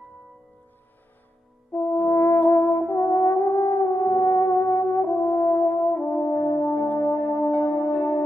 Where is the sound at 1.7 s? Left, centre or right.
Left.